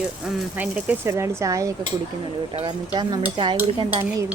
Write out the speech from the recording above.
അതിന്റെ ഇടയ്ക്ക് ചെറുതായിട്ട് ചായയൊക്കെ കുടിക്കുന്നുണ്ട് കേട്ടോ. കാരണം വെച്ചാൽ നമ്മൾ ചായ കുടിക്കാൻ തന്നെ.